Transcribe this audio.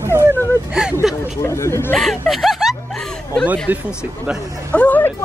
En mode défoncé.